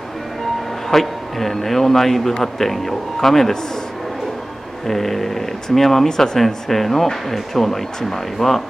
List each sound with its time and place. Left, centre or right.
0.8 s a man's voice: centre
4.8 s a man's voice: centre
6.0 s speech: centre
6.4 s a man's voice: centre